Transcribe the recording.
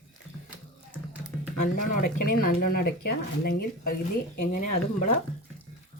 നല്ലോണം ഉടയ്ക്കണേ നല്ലോണം ഉടയ്ക്കുക, അല്ലെങ്കിൽ പകുതി എങ്ങനെ അതും ഇവിടെ.